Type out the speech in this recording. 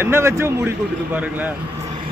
என்ன வச்சும் மூடி கொட்டுது பாருங்களேன்.